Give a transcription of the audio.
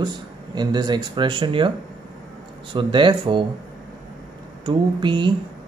In this expression here. So therefore 2p.